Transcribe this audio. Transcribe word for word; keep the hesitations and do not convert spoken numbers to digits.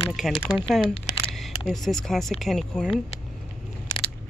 I'm a candy corn fan. This is classic candy corn.